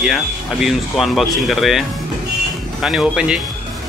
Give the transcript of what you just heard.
गया, अभी उसको अनबॉक्सिंग कर रहे हैं। కానీ ఓపెన్ చేయి.